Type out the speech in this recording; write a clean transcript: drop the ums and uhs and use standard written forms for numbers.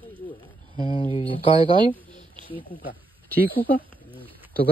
ये काय का है? चीकू का। चीकू का? तो।